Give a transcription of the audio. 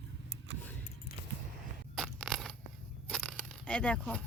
এই দেখো।